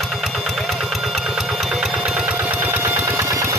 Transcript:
(no speech)